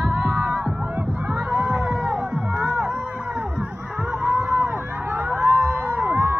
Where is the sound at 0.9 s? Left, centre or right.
Right.